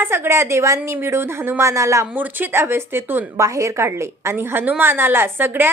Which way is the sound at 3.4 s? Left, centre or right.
Right.